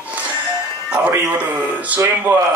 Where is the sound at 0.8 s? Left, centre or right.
Centre.